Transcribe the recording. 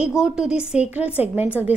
They go to the sacral segments of the